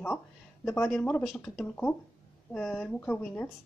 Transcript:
دابا غادي نمر باش نقدم لكم المكونات.